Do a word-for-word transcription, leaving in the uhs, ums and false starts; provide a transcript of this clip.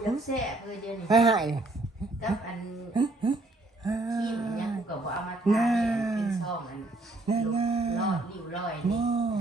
แซ่บเลยเดี๋ยวนี้ ให้หาย กับอัน ขี้มันยังกูก็บ่เอามาทาอันเป็นช่องอัน ลอยริ้วรอยนี่